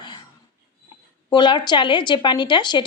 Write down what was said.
পোলাওর চালের যে পানিটা সেটা।